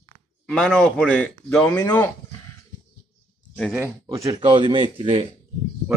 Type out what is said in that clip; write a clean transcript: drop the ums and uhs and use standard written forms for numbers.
Manopole domino, vedete? Ho cercato di metterle.